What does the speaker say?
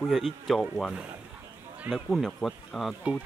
Kuj yog ib co uas lawv kuj nyuam qhuav tu.